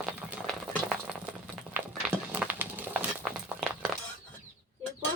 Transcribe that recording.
এরপর।